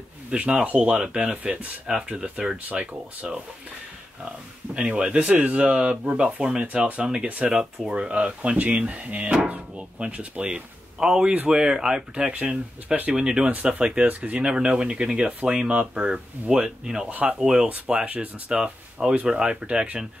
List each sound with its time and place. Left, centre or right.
0.3 s speech: right
4.7 s speech: centre
11.0 s speech: centre
12.3 s speech: right
13.1 s speech: centre
14.4 s speech: centre
18.5 s speech: centre